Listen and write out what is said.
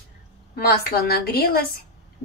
Масло нагрелось.